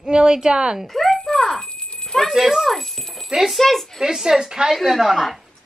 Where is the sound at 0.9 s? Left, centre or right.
Centre.